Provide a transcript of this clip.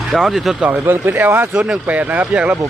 เดี๋ยวเราจะทดสอบไปเบิ่งเป็น L5018 นะครับแยกระบบ